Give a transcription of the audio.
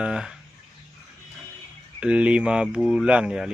5 bulan ya.